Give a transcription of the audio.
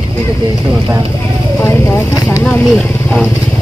Cái tiền số mà tao. Đó chắc chắn là mình.